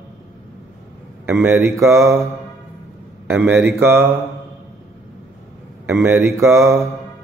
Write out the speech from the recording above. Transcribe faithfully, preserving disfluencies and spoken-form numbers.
America, America, America.